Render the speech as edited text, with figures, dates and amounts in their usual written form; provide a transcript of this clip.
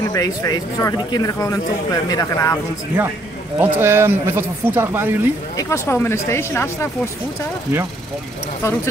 In de Beestfeest. Bezorgen die kinderen gewoon een topmiddag en avond. Ja, want met wat voor voertuig waren jullie? Ik was gewoon met een station Astra, voorste voertuig. Ja. Van Route.